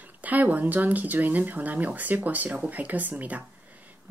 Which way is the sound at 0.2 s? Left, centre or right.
Right.